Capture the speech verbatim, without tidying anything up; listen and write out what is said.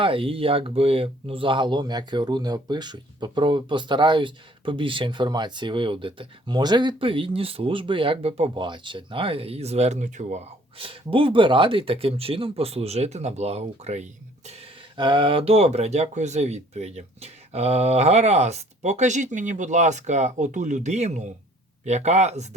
І якби, ну, загалом, як його руни опишуть. Попро- Постараюсь побільше інформації виудити. Може, відповідні служби якби побачать, да, і звернуть увагу. Був би радий таким чином послужити на благо України. Е, добре, дякую за відповіді. Е, гаразд, покажіть мені, будь ласка, оту людину, яка.